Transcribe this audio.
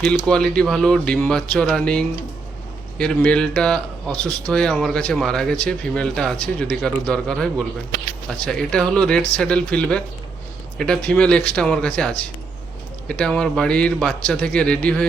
Feel quality ভালো, ডিম বাচ্চা রানিং। এর মেলটা অসুস্থ হয়ে আমার কাছে মারা গেছে, ফিমেলটা আছে, যদি কারোর দরকার হয় বলবেন। আচ্ছা, এটা হলো রেড স্যাডেল ফিলব্যাক, এটা ফিমেল এক্সট্রা আমার কাছে আছে। এটা আমার বাড়ির বাচ্চা থেকে রেডি হয়ে।